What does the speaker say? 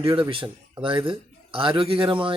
ഇന്ത്യയുടെ വിഷൻ, അതായത് ആരോഗ്യകരമായ.